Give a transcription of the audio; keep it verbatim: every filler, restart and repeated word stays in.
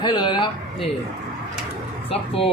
ให้เลยนะครับ นี่ sub four.